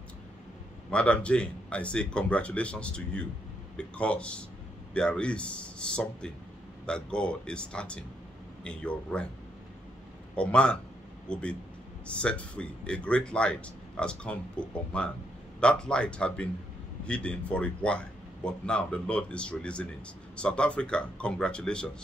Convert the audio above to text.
Madam Jane, I say congratulations to you because there is something that God is starting in your realm. Oman will be set free. A great light has come to Oman. That light had been hidden for a while, but now the Lord is releasing it. South Africa, congratulations.